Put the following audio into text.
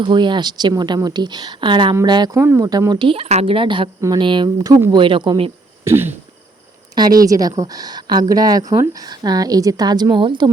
হয়ে আসছে মোটামুটি। আর আমরা এখন মোটামুটি আগ্রা মানে ঢুকবো এরকমই। আর এই যে দেখো আগ্রা এখন, এই যে তাজমহল।